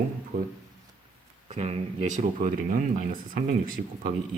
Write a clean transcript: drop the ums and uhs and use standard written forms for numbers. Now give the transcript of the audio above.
그냥 예시로 보여드리면 마이너스 360 곱하기